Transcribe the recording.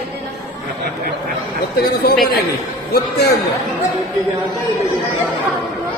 ಗೊತ್ತೇ. ಗೊತ್ತೇ.